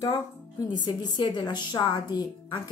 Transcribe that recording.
Quindi se vi siete lasciati anche